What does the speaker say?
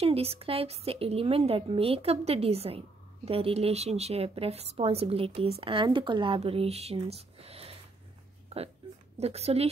Describes the element that make up the design, their relationship, responsibilities, and the collaborations. The solution.